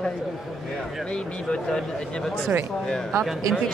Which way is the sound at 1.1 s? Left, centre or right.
Centre.